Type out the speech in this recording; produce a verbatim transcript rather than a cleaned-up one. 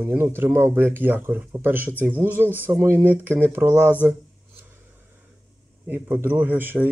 Ну, тримав би як якор. По-перше, цей вузол з самої нитки не пролазить. І по-друге, ще